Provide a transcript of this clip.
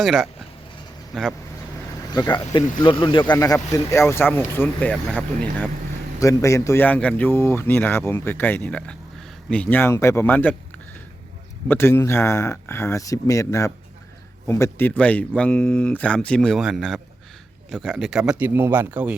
นี่แหละ นะครับ แล้วก็เป็นรถรุ่นเดียวกันนะครับ เป็น L3608 นะครับตัวนี้นะครับ เพิ่นไปเห็นตัวอย่างกันอยู่นี่แหละครับผมใกล้ๆนี่แหละ นี่ย่างไปประมาณจัก บ่ถึง50 เมตรนะครับ ผมไปติดไว้วัง3-4มื้อว่าหันนะครับ แล้วก็ได้กลับมาติดหมู่บ้านเก่าอีก